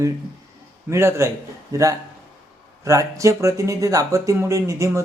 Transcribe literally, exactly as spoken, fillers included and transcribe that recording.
मिळत राहील. रा राज्य प्रतिनिधी आपत्तीमुळे निधीमधून.